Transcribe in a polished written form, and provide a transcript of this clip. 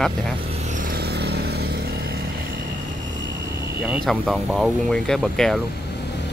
Hết rồi ha. Gắn xong toàn bộ nguyên cái bờ kè luôn.